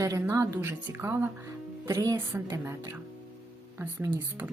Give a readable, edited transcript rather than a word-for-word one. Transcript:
Ширина дуже цікава, 3 см. Ось мені сподобалося.